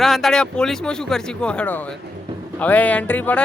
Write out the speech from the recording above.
અંતાડે પોલીસમાં શું કરશી કો હેડો. હવે એન્ટ્રી પડે.